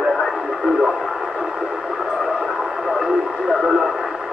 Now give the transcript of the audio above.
Resistido.